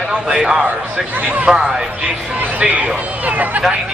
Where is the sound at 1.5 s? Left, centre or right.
Centre.